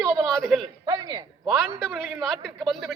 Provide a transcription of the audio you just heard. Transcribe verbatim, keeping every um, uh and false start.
துரியோதனாதிகள் சரிங்க. பாண்டவர்களின் நாட்டிற்கு வந்து.